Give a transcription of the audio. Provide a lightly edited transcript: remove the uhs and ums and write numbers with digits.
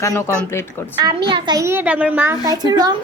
আঁকানো complete করছে। আমি আঁকাইনি, এটা আমার মা আঁকাইছে রং।